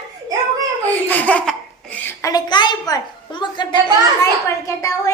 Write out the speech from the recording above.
એવું કઈ બોલી? અને કાંઈ પણ હોમવર્ક કરતા કાંઈ પણ કહેતા હોય.